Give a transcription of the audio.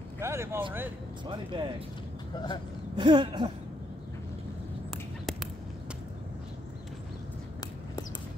Got him already. Money bag.